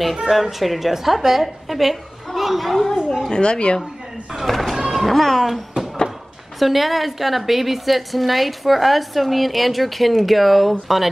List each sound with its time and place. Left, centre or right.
0.3 s a woman's voice: centre
2.3 s a sound: centre
2.7 s a woman's voice: centre
3.3 s speech: left
4.5 s a sound: centre
4.9 s speech: centre
6.6 s a woman's voice: centre